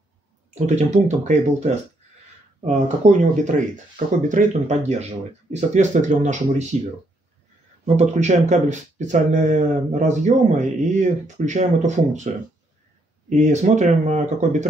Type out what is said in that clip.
вот этим пунктом Cable Test, какой у него битрейт, какой битрейт он поддерживает и соответствует ли он нашему ресиверу. Мы подключаем кабель в специальные разъемы и включаем эту функцию. И смотрим, какой битрейт.